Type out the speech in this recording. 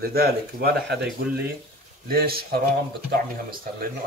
لذلك ولا حدا يقول لي ليش حرام بتطعمي هامستر، لأنه.